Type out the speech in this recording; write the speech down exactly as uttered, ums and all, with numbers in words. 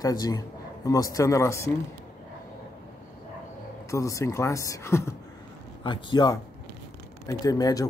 Tadinha. Eu mostrando ela assim. Toda sem classe. Aqui, ó. A intermédia.